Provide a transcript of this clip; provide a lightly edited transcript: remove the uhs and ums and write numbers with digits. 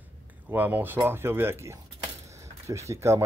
Com a mão só, deixa eu ver aqui. Deixa eu esticar mais.